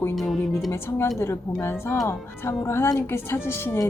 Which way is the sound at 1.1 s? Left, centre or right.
Left.